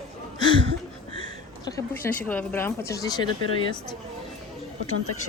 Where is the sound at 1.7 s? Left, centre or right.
Centre.